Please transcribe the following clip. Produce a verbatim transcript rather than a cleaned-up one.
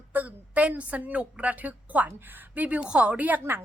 ตื่นเต้นสนุกระทึกขวัญบีบิวขอเรียกหนัง